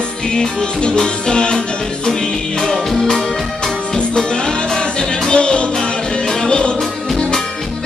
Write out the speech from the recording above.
Tipos que gustan de su mío, sus jugadas en el boca de labor.